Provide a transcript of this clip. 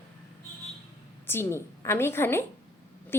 চিনি। আমি এখানে